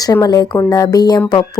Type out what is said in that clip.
శ్రమ లేకుండా బియ్యం, పప్పు.